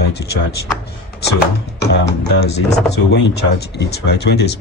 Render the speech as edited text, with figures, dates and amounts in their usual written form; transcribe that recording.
To charge. So that's it. So when you charge it, right, when there's